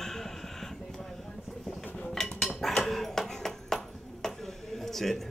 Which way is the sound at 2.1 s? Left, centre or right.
Centre.